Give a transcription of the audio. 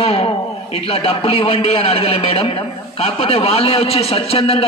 ఇట్లా డబ్బులు ఇవ్వండి అని అడగలే మేడం. కాకపోతే వాళ్ళే వచ్చి స్వచ్ఛందంగా.